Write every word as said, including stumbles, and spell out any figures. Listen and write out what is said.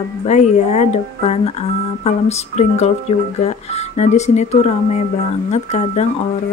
Bay ya, depan uh, Palm Spring Golf juga. Nah, di sini tuh ramai banget, kadang orang.